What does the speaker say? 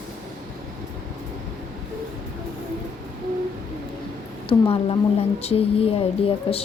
तुम्हाला मुलांची ही आयडिया कशी?